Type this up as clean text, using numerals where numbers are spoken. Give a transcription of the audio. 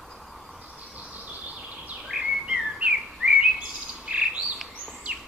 (no speech)